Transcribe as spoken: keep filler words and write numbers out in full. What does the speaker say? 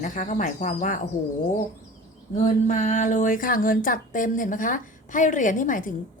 นะคะ ก็หมายความว่าโอ้โห เงินมาเลยค่ะ เงินจัดเต็มเห็นไหมคะไพ่เหรียญนี่หมายถึง